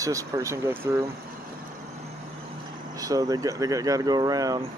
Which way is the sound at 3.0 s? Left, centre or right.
Centre.